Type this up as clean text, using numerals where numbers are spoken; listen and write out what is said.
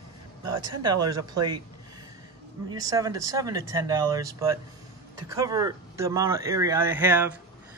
$10 a plate, $7 to $10, but to cover the amount of area I have,